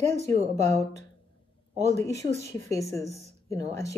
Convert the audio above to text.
Tells you about all the issues she faces, as she